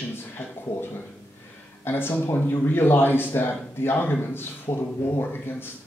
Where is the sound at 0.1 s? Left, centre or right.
Left.